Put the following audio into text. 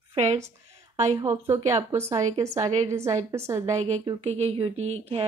Friends, I hope so कि आपको सारे के सारे डिज़ाइन पसंद आएंगे, क्योंकि ये यूनिक है।